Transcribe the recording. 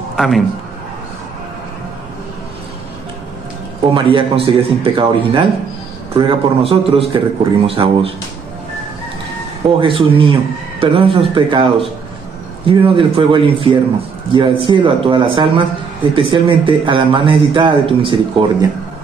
Amén. Oh María concebida sin pecado original, ruega por nosotros que recurrimos a vos. Oh Jesús mío, perdona nuestros pecados, líbranos del fuego del infierno, lleva al cielo a todas las almas, especialmente a las más necesitadas de tu misericordia.